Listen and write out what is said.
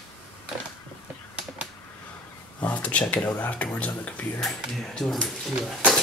I'll have to check it out afterwards on the computer. Yeah. Do a.